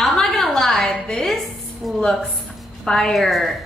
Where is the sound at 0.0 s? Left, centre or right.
Centre.